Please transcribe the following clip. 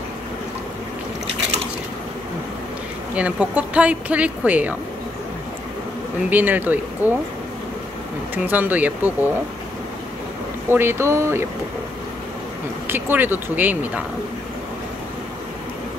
사이즈. 얘는 벚꽃 타입 캘리코예요. 은비늘도 있고 등선도 예쁘고 꼬리도 예쁘고 키꼬리도 두 개입니다.